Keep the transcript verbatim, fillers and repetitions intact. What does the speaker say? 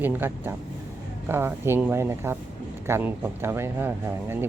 นก็จับ ก็ทิ้งไว้นะครับ กันผมจะไว้ห้าหางอันนี้